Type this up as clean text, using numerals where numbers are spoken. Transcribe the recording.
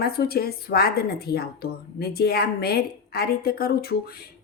શું છે, સ્વાદ નથી આવતો. ને જે આ મેં આ રીતે કરું છું.